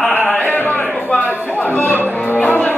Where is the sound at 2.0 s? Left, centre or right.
Left.